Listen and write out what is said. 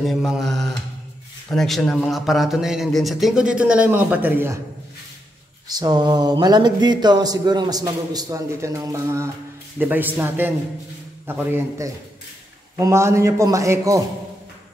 Yung mga connection ng mga aparato na yun. And then sa tingin ko dito na lang yung mga baterya. So, malamig dito. Siguro mas magugustuhan dito ng mga device natin na kuryente. Kung maano nyo po, ma-echo.